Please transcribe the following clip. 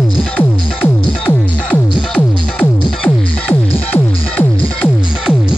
(no speech)